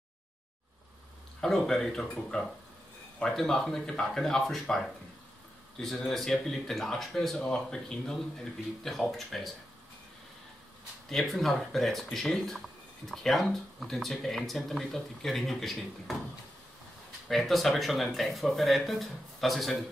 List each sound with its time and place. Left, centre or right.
1.4 s speech: centre
11.1 s speech: centre
17.3 s speech: centre